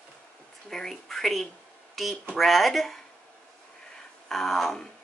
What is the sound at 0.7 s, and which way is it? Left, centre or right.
A woman's voice, centre.